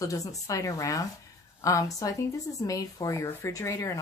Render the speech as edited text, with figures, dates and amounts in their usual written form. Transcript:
So it doesn't slide around. So I think this is made for your refrigerator and